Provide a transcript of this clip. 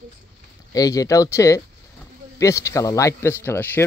এই যেটা হচ্ছে paste colour, light paste colour.